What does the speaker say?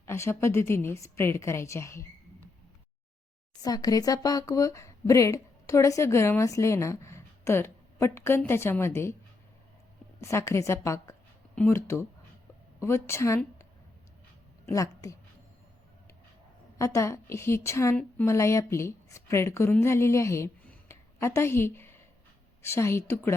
अशा पद्धतीने स्प्रेड करायचे आहे. साखरेचा पाक व ब्रेड थोडेसे गरम असले ना तर पटकन त्याच्यामध्ये साखरेचा पाक मुरतो व छान लागते. आता ही छान मलाई आपली स्प्रेड करून झालेली आहे. आता ही शाही तुकडा.